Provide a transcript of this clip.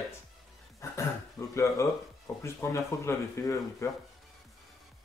Donc là, hop. En plus, première fois que je l'avais fait, Whipper.